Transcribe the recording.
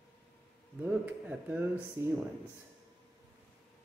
Look at those ceilings.